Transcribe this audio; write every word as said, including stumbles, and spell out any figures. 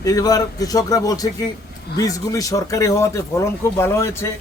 এবার কৃষকরা বলছে কি, বীজগুলি সরকারি হওয়াতে ফলন খুব ভালো হয়েছে।